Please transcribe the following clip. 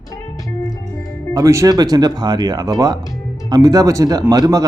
അഭിഷേക് ബച്ചന്റെ ഭാര്യ അഥവാ അമിതാഭ് ബച്ചന്റെ മരുമകൾ.